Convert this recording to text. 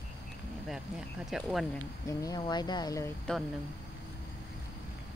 แบบเนี้ยเขาจะอ้วนอย่างนี้เอาไว้ได้เลยต้นหนึ่ง